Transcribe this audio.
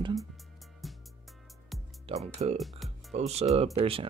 Dalvin Cook, Bosa, Barry Sanders.